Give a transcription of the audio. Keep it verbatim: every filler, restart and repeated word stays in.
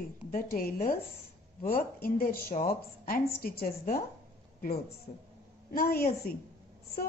The tailors work in their shops and stitches the clothes. Now here see. So